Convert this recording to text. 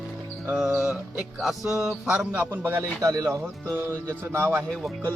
एक असं फार्म आपण बघायला इथं आलेलो आहोत, ज्याचं नाव आहे वक्कल.